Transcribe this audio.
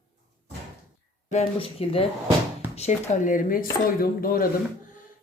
Ben bu şekilde şeftalilerimi soydum, doğradım.